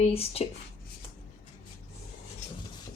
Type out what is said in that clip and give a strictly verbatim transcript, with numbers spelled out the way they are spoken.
Waste.